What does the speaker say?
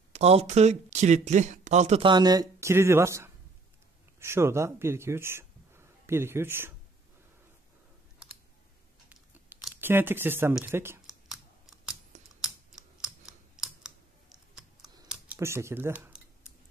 6 kilitli, 6 tane kilidi var. Şurada 1 2 3 1 2 3. Kinetik sistem bir tüfek. Bu şekilde.